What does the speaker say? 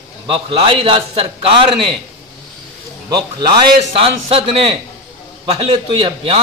बौखलाई राज्य सरकार ने, बौखलाए सांसद ने पहले तो यह बयान।